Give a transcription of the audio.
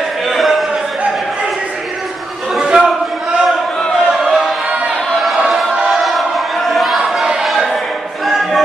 Let's go!